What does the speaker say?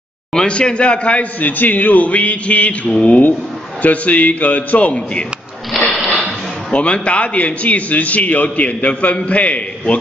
我们现在开始进入 VT 图，这是一个重点。我们打点计时器有点的分配，我。